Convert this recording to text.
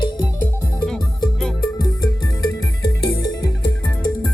No, no.